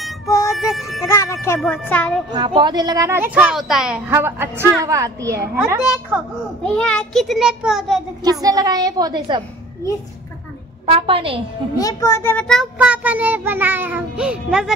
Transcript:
पौधे लगा रखे बहुत सारे। हाँ, पौधे लगाना अच्छा होता है, हवा अच्छी हवा आती है, है ना? देखो यहाँ कितने पौधे। किसने लगाए हैं पौधे सब? ये पता नहीं, पापा ने। ये पौधे बताओ पापा ने बनाए हम। मैं।